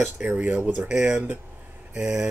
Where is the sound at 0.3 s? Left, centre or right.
Right.